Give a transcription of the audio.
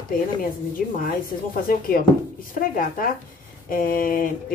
Pena, minhas lindas, demais. Vocês vão fazer o quê, ó? Esfregar, tá?